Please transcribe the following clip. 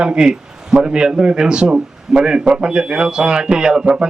మరి మీ అందరికీ తెలుసు, మరి ప్రపంచ దినోత్సవం అంటే ఇవాళ ప్రపంచ.